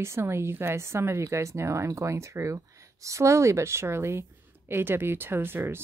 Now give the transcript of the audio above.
Recently, you guys, some of you guys know I'm going through slowly but surely A.W. Tozer's